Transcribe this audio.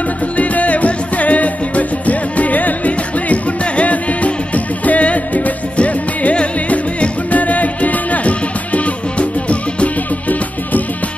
الليلة واش تهدي واش تهني اللي يخلي كنا هاني، تهدي واش تهني اللي يخلي كنا راقدين.